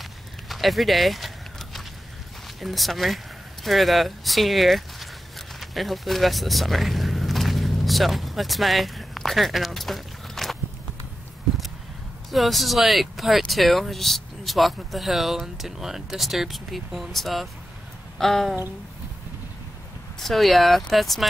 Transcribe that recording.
every day in the summer, or the senior year, and hopefully the rest of the summer. So that's my current announcement. So this is like part two. I just was walking up the hill and didn't want to disturb some people and stuff. So yeah, that's my